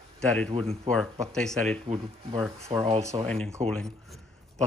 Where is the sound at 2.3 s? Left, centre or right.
Centre.